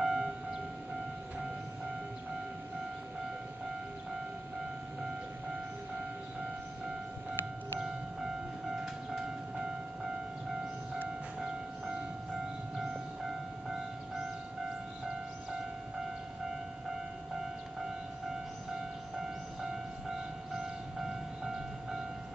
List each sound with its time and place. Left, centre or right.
0.0 s train: centre
7.8 s train: centre
11.3 s music: centre
18.7 s train: centre